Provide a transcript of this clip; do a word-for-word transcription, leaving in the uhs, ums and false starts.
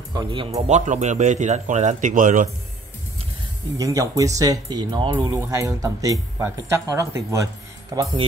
Còn những dòng robot, loa bê bê thì đánh con này đánh tuyệt vời rồi. Những dòng quy xê thì nó luôn luôn hay hơn tầm tiền và cái chất nó rất là tuyệt vời. Các bác nghi.